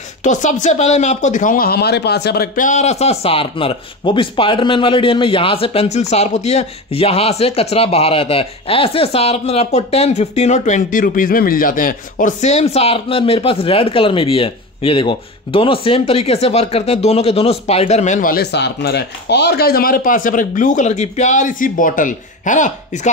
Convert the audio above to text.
तो सबसे पहले मैं आपको दिखाऊंगा, हमारे पास यहाँ पर एक प्यारा सा शार्पनर, वो भी स्पाइडरमैन वाले डिजाइन में। यहाँ से पेंसिल शार्प होती है, यहाँ से कचरा बाहर आता है। ऐसे शार्पनर आपको 10, 15 और 20 रुपीज में मिल जाते हैं। और सेम शार्पनर मेरे पास रेड कलर में भी है। ये देखो, दोनों सेम तरीके से वर्क करते हैं, दोनों के दोनों स्पाइडरमैन वाले शार्पनर हैं। और गाइस हमारे पास यहाँ पर एक ब्लू कलर की प्यारी सी बॉटल है ना, इसका।